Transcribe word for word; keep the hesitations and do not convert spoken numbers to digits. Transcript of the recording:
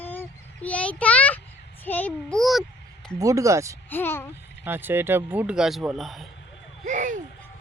এইটা সেই বুট। বুট গাছ। হ্যাঁ। আচ্ছা, এটা বুট গাছ বলা হয়।